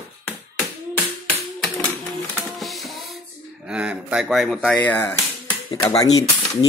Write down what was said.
Một tay quay một tay các bạn nhìn.